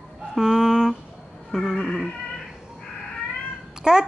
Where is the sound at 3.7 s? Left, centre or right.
Centre.